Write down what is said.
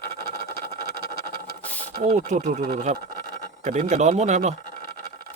โอ้โทษโทษโทษครับ กระเด็นกระดอนหมดนะครับเนาะ